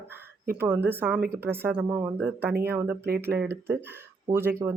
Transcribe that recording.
இப்போ வந்து சாமிக்கு பிரசாதமாக வந்து தனியாக வந்து பிளேட்டில் எடுத்து பூஜைக்கு வந்து.